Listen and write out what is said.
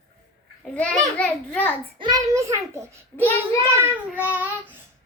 Red red rose. मला मी सांगते. Red.